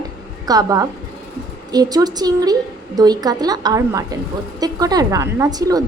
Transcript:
কাবাব, এঁচোড় চিংড়ি, দই কাতলা আর মাটন। প্রত্যেক কটা রান্না ছিল।